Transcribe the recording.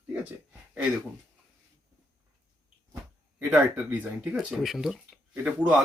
ঠিক আছে? এই দেখুন, এটা একটা ডিজাইন, ঠিক আছে? খুবই সুন্দর। এটা পুরো।